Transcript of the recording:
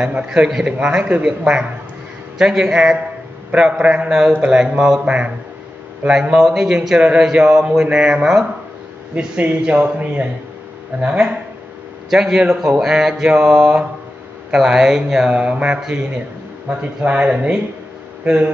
អត់ឃើញអីទាំងអស់ហើយគឺវាបាំងអញ្ចឹងយើងអាចប្រើប្រាស់នៅ blend mode បាន។ Blend mode នេះយើងជ្រើសរើសយកមួយណាមកវាស៊ីចូលគ្នាហើយអាហ្នឹងណា។អញ្ចឹងយើងលោកគ្រូអាចយកកន្លែង multi នេះ multiply ឡើងនេះគឺ។